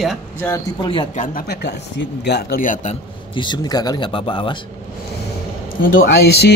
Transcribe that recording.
Ya, bisa diperlihatkan tapi agak sedikit nggak kelihatan. Di zoom 3 kali nggak apa-apa, awas. Untuk IC.